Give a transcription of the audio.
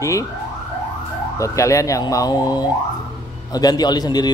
Buat kalian yang mau ganti oli sendiri.